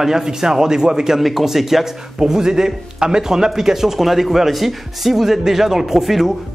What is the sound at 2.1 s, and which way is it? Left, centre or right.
Speech, right.